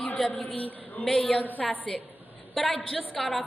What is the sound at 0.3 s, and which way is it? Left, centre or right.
Speech, left.